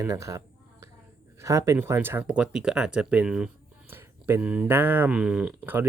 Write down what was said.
นะครับ ถ้าเป็นควานช้างปกติก็อาจจะเป็นด้ามเขา